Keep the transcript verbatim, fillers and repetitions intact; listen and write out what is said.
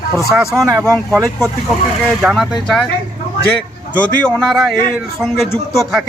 প্রশাসন এবং কলেজ কর্তৃপক্ষকে জানাতে চায় যে যদি ওনারা এর সঙ্গে যুক্ত থাকে।